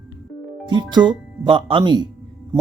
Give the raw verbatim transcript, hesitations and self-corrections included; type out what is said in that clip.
তীর্থ বা আমি।